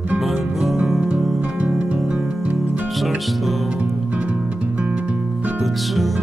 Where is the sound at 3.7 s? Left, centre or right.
Right.